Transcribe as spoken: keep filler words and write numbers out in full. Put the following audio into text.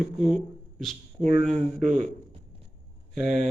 School.